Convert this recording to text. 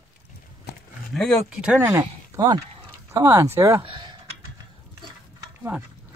There you go. Keep turning it. Come on. Come on, Sarah. Come on.